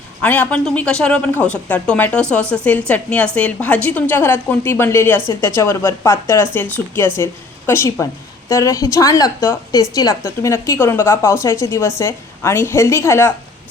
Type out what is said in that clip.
आणि आपण तुम्ही कशाबरोबर पण खाऊ शकता. टोमॅटो सॉस असेल, चटणी असेल, भाजी तुमच्या घरात कोणती बनलेली असेल त्याच्याबरोबर, पातळ असेल, सुकी असेल, कशी पण. तर हे छान लागतं, टेस्टी लागतं. तुम्ही नक्की करून बघा. पावसाळ्याचे दिवस आहे आणि हेल्दी खायला.